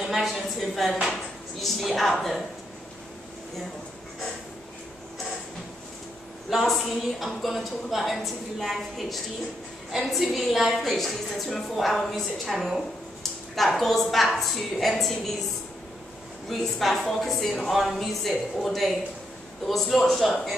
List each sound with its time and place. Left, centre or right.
0.0 s a woman's voice: centre
6.5 s a woman's voice: centre
16.4 s a woman's voice: centre